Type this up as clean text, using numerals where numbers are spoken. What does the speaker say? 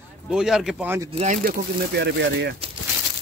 2000 के 5। डिजाइन देखो कितने प्यारे प्यारे हैं।